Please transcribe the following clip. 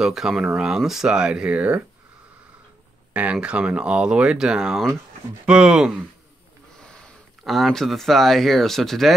So coming around the side here and coming all the way down, boom, onto the thigh here. So today